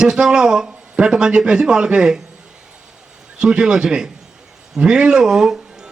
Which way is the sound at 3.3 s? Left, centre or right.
Centre.